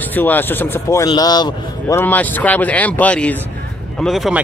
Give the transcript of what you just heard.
To show some support and love. One of my subscribers and buddies. I'm looking for my